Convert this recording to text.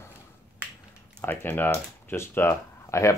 I can I have